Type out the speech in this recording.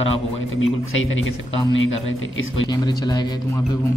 ख़राब हो गए थे, बिल्कुल सही तरीके से काम नहीं कर रहे थे। इस वजह कैमरे चलाए गए तो वहाँ पे।